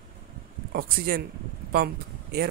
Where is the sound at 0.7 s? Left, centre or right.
Right.